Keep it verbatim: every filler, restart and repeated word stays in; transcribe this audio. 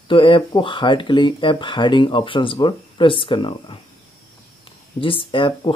तो ऐप को हाइड के लिए app hiding options पर प्रेस करना होगा। जिस ऐप को।